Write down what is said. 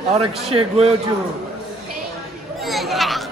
A hora que chegou eu de novo.